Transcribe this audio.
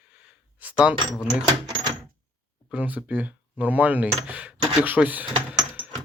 Стан в них, в принципі, нормальний. Тут їх щось.